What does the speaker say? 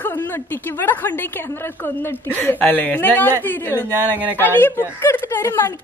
കൊന്നൊട്ടിക്ക് ഇവിടെ കൊണ്ട് ക്യാമറ കൊന്നൊട്ടിക്ക്. അല്ലേ, ഞാൻ അങ്ങനെ ഈ ബുക്ക് എടുത്തിട്ട് ഒരു.